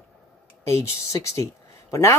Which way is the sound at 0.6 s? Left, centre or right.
Left.